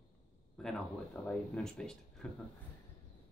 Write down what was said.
Brenner holt, aber eben einen Specht.